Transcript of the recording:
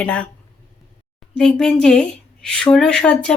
না। দেখবেন যে 16 শয্যা।